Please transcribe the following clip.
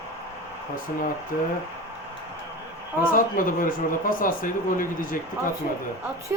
Pasını attı. Pas atmadı Barış orada. Pas atsaydı golü gidecektik. Atmadı. Atıyor.